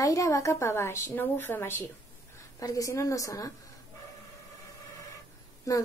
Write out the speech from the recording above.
L'aire va cap a baix, no bufem així, perquè si no, no sona. No.